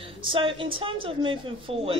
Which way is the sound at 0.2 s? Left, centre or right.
Right.